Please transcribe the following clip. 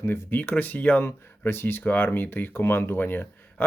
Не в бік росіян, російської армії та їх командування, а